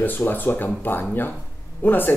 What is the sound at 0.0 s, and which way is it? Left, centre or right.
Speech, left.